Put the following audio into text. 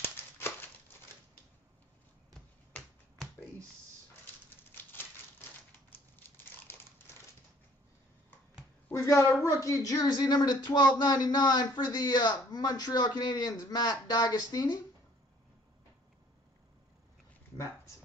Base. We've got a rookie jersey number to 1299 for the Montreal Canadiens, Matt D'Agostini. Matt